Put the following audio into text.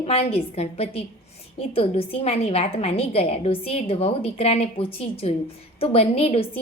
માંગીશ. ગણપતિ તો ડોશીમાની વાત માની ગયા. ડોશીએ વહુ દીકરાને પૂછી જોયું તો બંને ડોશી.